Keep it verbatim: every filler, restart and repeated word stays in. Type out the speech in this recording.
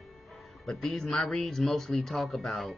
But these, my reads mostly talk about